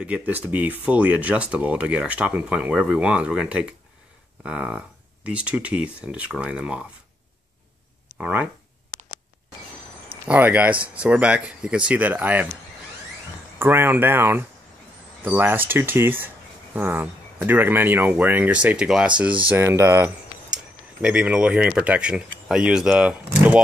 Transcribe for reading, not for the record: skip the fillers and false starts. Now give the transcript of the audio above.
To get this to be fully adjustable, to get our stopping point wherever we want, we're going to take these two teeth and just grind them off. Alright? Alright guys, so we're back. You can see that I have ground down the last two teeth. I do recommend, you know, wearing your safety glasses and maybe even a little hearing protection. I use the wall.